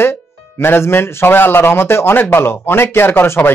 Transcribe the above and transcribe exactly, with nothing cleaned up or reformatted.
Management সবাই আল্লাহর রহমতে অনেক ভালো, অনেক কেয়ার করে সবাই।